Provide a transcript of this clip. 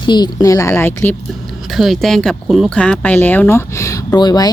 ที่ในหลายๆคลิปเคยแจ้งกับคุณลูกค้าไปแล้วเนาะโรยไว้